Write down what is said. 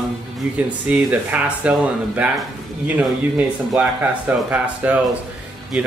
You can see the pastel on the back. You know, you've made some black pastels.